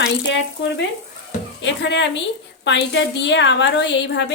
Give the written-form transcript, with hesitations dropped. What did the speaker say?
পানিটা অ্যাড করবেন। এখানে আমি পানিটা দিয়ে আবারও এইভাবে।